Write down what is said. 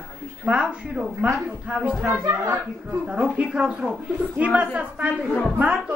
ბავშვი რო მარტო თავის თავზე არ ფიქრობს და რო ფიქრობს, რომ იმასაც პატივ, მარტო.